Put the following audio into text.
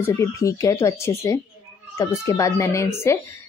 जब ये भीग गए तो अच्छे से, तब उसके बाद मैंने इनसे।